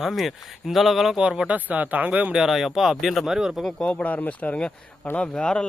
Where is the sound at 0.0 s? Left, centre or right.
Centre.